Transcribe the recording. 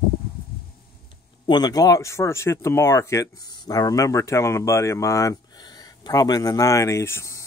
When the Glocks first hit the market, I remember telling a buddy of mine, probably in the 90s,